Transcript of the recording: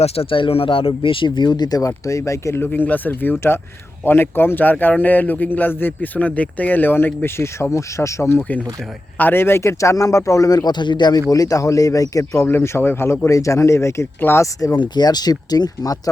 গ্লাসটা চাইলে ওনারা আরও বেশি ভিউ দিতে পারতো। এই বাইকের লুকিং গ্লাসের ভিউটা অনেক কম, যার কারণে লুকিং গ্লাস দিয়ে পিছনে দেখতে গেলে অনেক বেশি সমস্যার সম্মুখীন হতে হয়। আর এই বাইকের 4 নাম্বার প্রবলেমের কথা যদি আমি বলি, তাহলে এই বাইকের প্রবলেম সবাই ভালো করেই জানেন। এই বাইকের ক্লাচ এবং গিয়ার শিফটিং মাত্রা।